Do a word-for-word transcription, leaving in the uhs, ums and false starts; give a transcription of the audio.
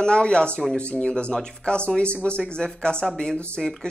Canal e acione o sininho das notificações se você quiser ficar sabendo sempre que